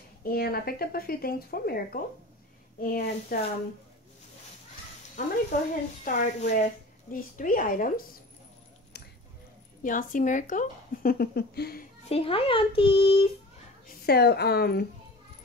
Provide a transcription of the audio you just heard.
And I picked up a few things for Miracle. And I'm going to go ahead and start with these three items. Y'all see Miracle? Say hi, aunties. So,